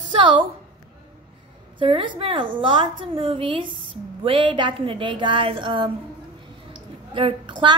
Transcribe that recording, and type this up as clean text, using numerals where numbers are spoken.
So there's been a lot of movies way back in the day, guys. They're